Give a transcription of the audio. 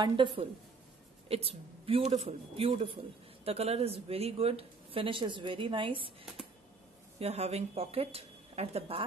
Wonderful. It's beautiful, beautiful. The color is very good. Finish is very nice. You're having pocket at the back.